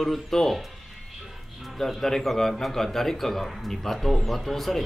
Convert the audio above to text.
ると、誰かが、なんか誰かがに罵倒され。